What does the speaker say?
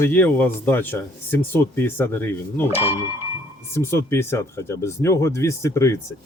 Є у вас здача 750 гривень, ну там 750 хоча б, з нього 230.